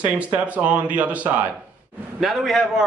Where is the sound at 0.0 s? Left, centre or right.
Centre.